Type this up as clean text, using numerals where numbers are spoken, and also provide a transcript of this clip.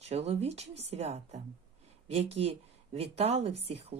Чоловічим святом, в які вітали всіх.